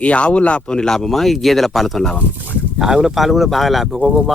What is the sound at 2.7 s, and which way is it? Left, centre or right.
Speech, centre.